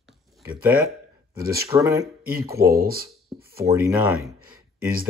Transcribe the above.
Get that? The discriminant equals 49. Is